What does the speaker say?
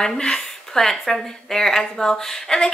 Plant from there as well. And they